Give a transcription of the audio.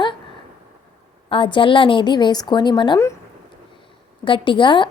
ఆ జెల్ అనేది వేసుకొని మనం గట్టిగా.